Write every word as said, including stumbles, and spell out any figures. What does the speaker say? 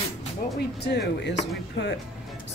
What we do is we put